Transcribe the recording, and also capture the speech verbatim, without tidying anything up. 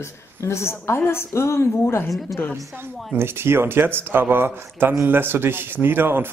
Und das ist alles irgendwo da hinten drin. Nicht hier und jetzt, aber dann lässt du dich nieder und